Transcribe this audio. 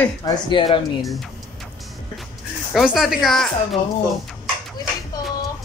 Mas Geramil. Kamusta, Tika? Sama mo. Buti po.